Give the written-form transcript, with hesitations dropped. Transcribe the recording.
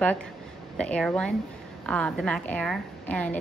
The Air one, the Mac Air, and